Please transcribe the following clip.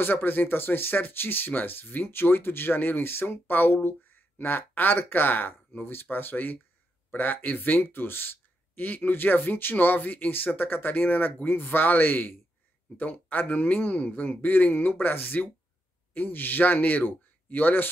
Apresentações certíssimas, 28 de janeiro em São Paulo, na Arca, novo espaço aí para eventos. E no dia 29 em Santa Catarina, na Green Valley. Então, Armin van Buuren no Brasil em janeiro. E olha